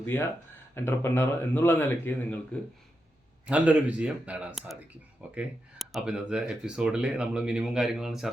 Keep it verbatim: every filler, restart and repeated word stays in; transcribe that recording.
പുതിയ എന്റർപ്രനർ എന്നുള്ള നിലയ്ക്ക് നിങ്ങൾക്ക് നല്ലൊരു വിജയം നേടാൻ സാധിക്കും. ഓക്കെ, അപ്പോൾ ഇന്നത്തെ എപ്പിസോഡിൽ നമ്മൾ മിനിമം കാര്യങ്ങളാണ് ചർച്ച.